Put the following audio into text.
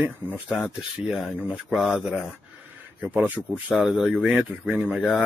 Nonostante sia in una squadra che è un po' la succursale della Juventus, quindi magari.